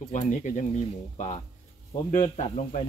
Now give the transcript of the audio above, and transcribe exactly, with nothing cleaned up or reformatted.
ทุกวันนี้ก็ยังมีหมูป่า ผมเดินตัดลงไป